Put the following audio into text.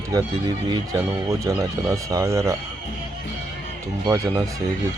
ನಿಂತ್ಕೊತಿದೀವಿ. ಜನವೋ ಜನ, ಜನ ಸಾಗರ, ತುಂಬ ಜನ ಸೇರಿದ್ರು.